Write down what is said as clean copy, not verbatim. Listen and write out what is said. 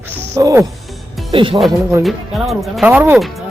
ও এই শালা শালা করে কি? কেন মারবো? কেন? মারবো।